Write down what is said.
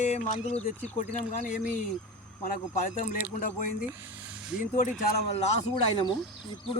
మందులు తెచ్చి కొట్టినాం కానీ ఏమీ మనకు ఫలితం లేకుండా పోయింది. దీంతో చాలా లాస్ కూడా అయినాము. ఇప్పుడు.